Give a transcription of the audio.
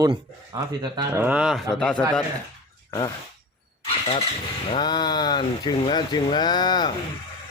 เอาสิสตาร์ท สตาร์ทสตาร์ท สตาร์ทนั่นชึงแล้วชึงแล้ว